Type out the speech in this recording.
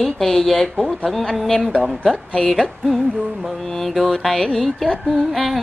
Thì về Phú Thuận anh em đoàn kết thầy rất vui mừng, dù thầy chết an.